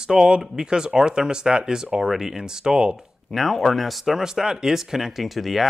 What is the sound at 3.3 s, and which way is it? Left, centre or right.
Speech, centre.